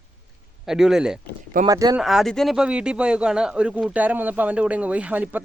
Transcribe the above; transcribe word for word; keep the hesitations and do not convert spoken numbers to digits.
അടിപൊളിയല്ലേ? ഇപ്പം മറ്റേ ആദിത്യൻ ഇപ്പോൾ വീട്ടിൽ പോയേക്കുവാണ്. ഒരു കൂട്ടുകാരൻ വന്നപ്പോൾ അവന്റെ കൂടെ ഇങ്ങ് പോയി. അവനിപ്പോൾ.